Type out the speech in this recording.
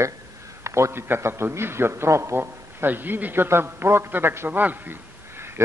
Ότι κατά τον ίδιο τρόπο θα γίνει και όταν πρόκειται να ξανάλθει.